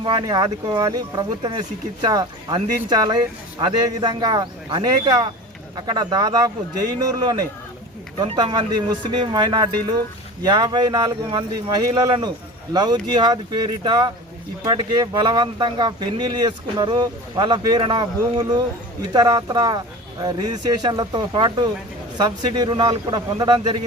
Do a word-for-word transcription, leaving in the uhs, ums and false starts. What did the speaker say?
కుటుంబాన్ని ఆదుకోవాలి, ప్రభుత్వమే చికిత్స అందించాలి. అదేవిధంగా అనేక అక్కడ దాదాపు జైనూరులోనే కొంతమంది ముస్లిం మైనార్టీలు యాభై నాలుగు మంది మహిళలను లవ్ జిహాద్ పేరిట ఇప్పటికే బలవంతంగా పెళ్లిళ్ళు చేసుకున్నారు. వాళ్ళ పేరున భూములు, ఇతరత్ర రిజిస్ట్రేషన్లతో పాటు సబ్సిడీ రుణాలు కూడా పొందడం జరిగింది.